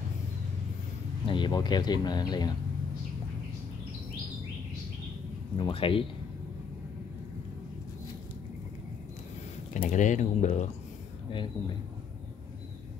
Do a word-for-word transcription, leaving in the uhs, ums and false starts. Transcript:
Này về bôi keo thêm là liền. Nhưng mà khỉ. Cái này cái đế nó cũng được, đế nó cũng được.